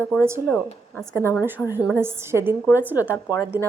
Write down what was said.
করেছিল, আজকে না মানে সেদিন করেছিল, তার পরের দিন।